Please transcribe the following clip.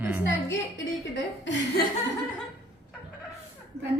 സ്നഗ്ഗി ഇടിക്കട്ടെ.